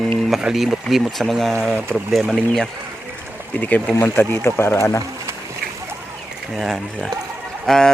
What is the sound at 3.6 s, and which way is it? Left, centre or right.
Speech, left.